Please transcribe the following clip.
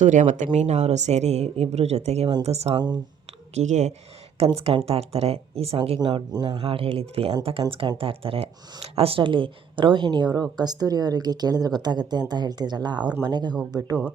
ಸೂರ್ಯ ಮತ್ತು ಮೀನಾ ಅವರು ಸೇರಿ ಇಬ್ಬರು ಜೊತೆಗೆ ಒಂದು ಸಾಂಗಿಗೆ ಕನಸು ಕಾಣ್ತಾ ಇರ್ತಾರೆ. ಈ ಸಾಂಗಿಗೆ ನಾವು ಹಾಡು ಹೇಳಿದ್ವಿ ಅಂತ ಕನಸು ಕಾಣ್ತಾ ಇರ್ತಾರೆ. ಅಷ್ಟರಲ್ಲಿ ರೋಹಿಣಿಯವರು ಕಸ್ತೂರಿಯವರಿಗೆ ಕೇಳಿದ್ರೆ ಗೊತ್ತಾಗುತ್ತೆ ಅಂತ ಹೇಳ್ತಿದ್ರಲ್ಲ, ಅವ್ರ ಮನೆಗೆ ಹೋಗಿಬಿಟ್ಟು.